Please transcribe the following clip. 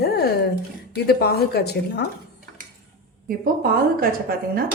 இது பாகு காய்ச்சிடலாம். இப்போது பாகு காய்ச்ச பார்த்திங்கன்னா.